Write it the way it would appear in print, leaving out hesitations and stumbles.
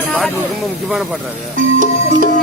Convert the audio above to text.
பாட்டு ரொம்ப முக்கியமான பாட்டு அது.